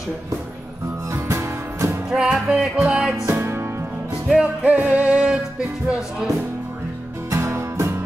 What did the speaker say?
Traffic lights still can't be trusted.